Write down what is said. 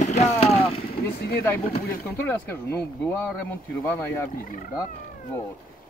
Я, если не дай бог будет контроль, я скажу, ну, была ремонтирована, я видел, да, вот.